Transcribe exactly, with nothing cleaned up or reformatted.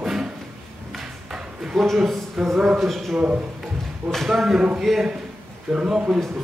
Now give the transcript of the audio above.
І хочу сказати, що останні роки в Тернополі.